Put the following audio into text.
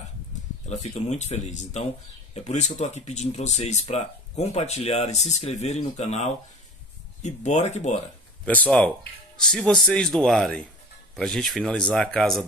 Ela fica muito feliz. Então, é por isso que eu estou aqui pedindo para vocês para compartilharem, se inscreverem no canal e bora que bora. Pessoal, se vocês doarem para a gente finalizar a casa.